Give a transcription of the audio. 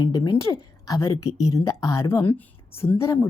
வேண்டுமென்று அவருக்கு இருந்த ஆர்வம் சுந்தரமுடியார்.